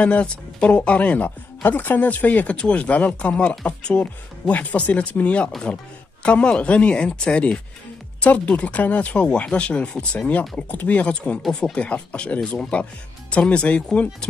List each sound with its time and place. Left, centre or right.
0.0 s speech: left
9.1 s speech: centre